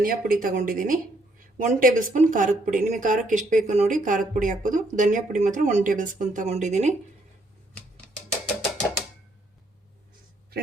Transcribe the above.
ಧನಿಯಾ ಪುಡಿ ತಗೊಂಡಿದ್ದೀನಿ. 1 table spoon ಖಾರದ ಪುಡಿ. ನಿಮಗೆ ಖಾರಕ್ಕೆ ಎಷ್ಟು ಬೇಕು ನೋಡಿ ಖಾರದ ಪುಡಿ ಹಾಕ್ಬೋದು. ಧನಿಯಾ ಪುಡಿ ಮಾತ್ರ 1 ಟೇಬಲ್ ಸ್ಪೂನ್ ತಗೊಂಡಿದ್ದೀನಿ.